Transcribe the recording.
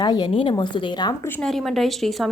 नारायणी नमोस्तुते. रामकृष्ण हरी मंडळी, श्री स्वामी.